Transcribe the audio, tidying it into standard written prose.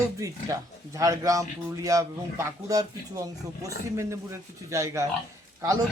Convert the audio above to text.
ব্রিজটা ঝাড়গ্রাম, পুরুলিয়া এবং বাঁকুড়ার কিছু অংশ, পশ্চিম মেদিনীপুরের কিছু জায়গায় কালো।